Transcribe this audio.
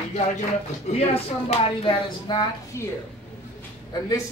You gotta get up. We have somebody that is not here. And this